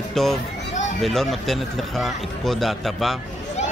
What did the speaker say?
טוב ולא נותנת לך את קוד ההטבה.